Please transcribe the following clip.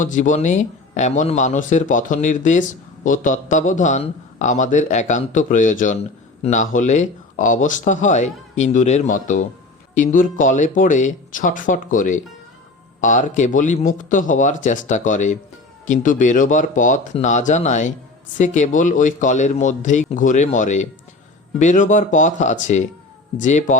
জীবনে এমন মানুষের পথনির্দেশ ও তত্ত্বাবধান আমাদের একান্ত প্রয়োজন, না হলে অবস্থা হয় ইঁদুরের মতো। ইঁদুর কলে পড়ে ছটফট করে আর কেবলই মুক্ত হওয়ার চেষ্টা করে, কিন্তু বেরোবার পথ না জানায় সে কেবল ওই কলের মধ্যেই ঘুরে মরে। বেরোবার পথ আছে, যে পথ।